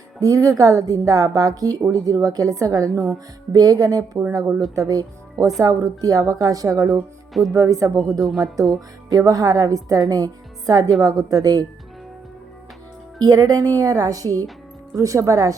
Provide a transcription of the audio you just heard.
ದೀರ್ಘಕಾಲದಿಂದ ಬಾಕಿ ಉಳಿದಿರುವ ಕೆಲಸಗಳನ್ನು ಬೇಗನೆ ಪೂರ್ಣಗೊಳ್ಳುತ್ತವೆ. ಹೊಸ ವೃತ್ತಿ ಅವಕಾಶಗಳು ಉದ್ಭವಿಸಬಹುದು ಮತ್ತು ವ್ಯವಹಾರ ವಿಸ್ತರಣೆ ಸಾಧ್ಯವಾಗುತ್ತದೆ. ಎರಡನೆಯ ರಾಶಿ ವೃಷಭ ರಾಶಿ.